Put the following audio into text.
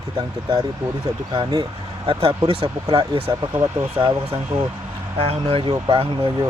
yadidaṃ cattāri purisayugāni aṭṭha purisapuggalā, esa bhagavato sāvakasaṅgho, āhuneyyo pāhuneyyo